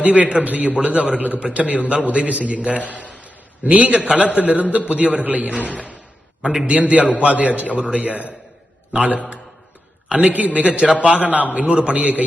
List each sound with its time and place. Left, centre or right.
0.0 s a man's voice: right
2.8 s a man's voice: left
3.1 s a sound: right
3.7 s a man's voice: right
6.4 s a man's voice: centre
6.7 s a man's voice: right